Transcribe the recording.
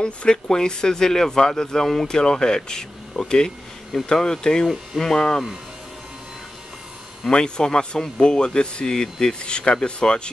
Frequências elevadas a 1 kHz, ok? Então eu tenho uma informação boa desses cabeçotes.